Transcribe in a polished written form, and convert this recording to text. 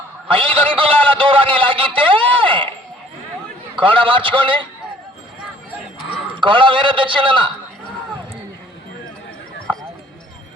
5 అంగుళాల దూరాన్ని లాగితే కోడ మార్చుకోండి. కోడ వేరే తెచ్చిందన్న.